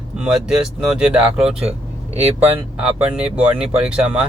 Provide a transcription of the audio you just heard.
મધ્યસ્થનો જે દાખલો છે એ પણ આપણને બોર્ડની પરીક્ષામાં.